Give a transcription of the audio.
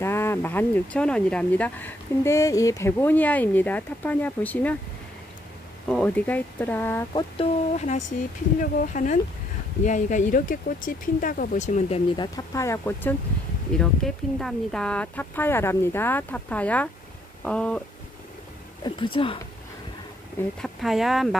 16,000원이랍니다. 근데 이 베고니아입니다. 타파니아 보시면 어디가 있더라. 꽃도 하나씩 피려고 하는 이 아이가 이렇게 꽃이 핀다고 보시면 됩니다. 타파야 꽃은 이렇게 핀답니다. 타파야랍니다. 타파야. 예쁘죠? 예, 타파야.